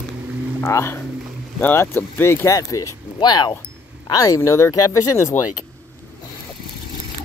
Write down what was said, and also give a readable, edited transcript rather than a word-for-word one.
Ah, now that's a big catfish. Wow. I didn't even know there were catfish in this lake.